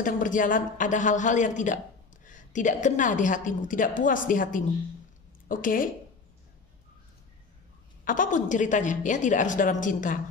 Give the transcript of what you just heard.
Sedang berjalan, ada hal-hal yang tidak kena di hatimu, tidak puas di hatimu. Oke? Apapun ceritanya, ya, tidak harus dalam cinta.